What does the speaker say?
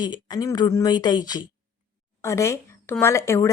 आणि मृण्मयीताईची. अरे, तुम्हाला एवढ्या.